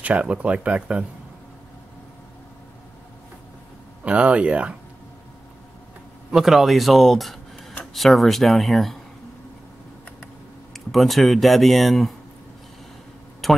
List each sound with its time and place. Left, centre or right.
0.0 s speech: right
4.0 s speech: right
6.3 s speech: centre
10.2 s speech: centre
13.4 s speech: centre